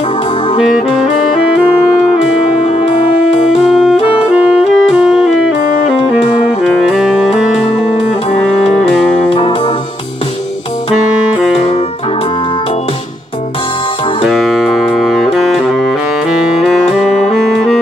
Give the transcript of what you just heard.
(no speech)